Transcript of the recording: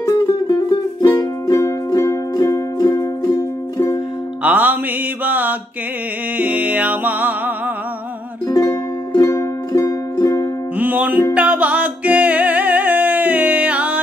আমি বাকে আমার মনটা বাকে।